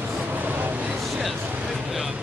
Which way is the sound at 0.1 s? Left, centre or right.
Right.